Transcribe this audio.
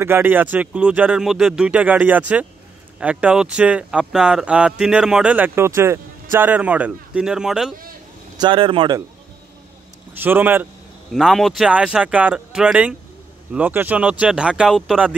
গাড়ি আছে, ক্লুজারের মধ্যে দুইটা গাড়ি আছে, একটা হচ্ছে আপনার 3-এর মডেল, একটা হচ্ছে 4-এর মডেল। 3-এর model, 4-এর model. শোরুমের নাম হচ্ছে আয়েশা কার ট্রেডিং, লোকেশন হচ্ছে ঢাকা উত্তরা।